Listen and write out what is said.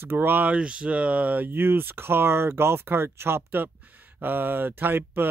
Garage, used car, golf cart chopped up type.